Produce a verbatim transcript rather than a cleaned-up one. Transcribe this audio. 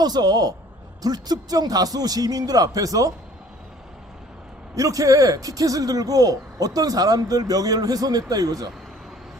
서서 불특정 다수 시민들 앞에서 이렇게 피켓을 들고 어떤 사람들 명예를 훼손했다 이거죠.